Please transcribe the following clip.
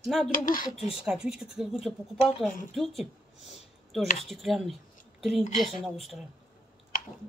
Надо другую какую-то искать. Видите, как какую-то покупал туда в бутылке. Тоже стеклянный. Трындец она острая.